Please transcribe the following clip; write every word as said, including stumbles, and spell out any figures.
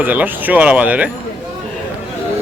জেলার চৌয়ারা বাজারে।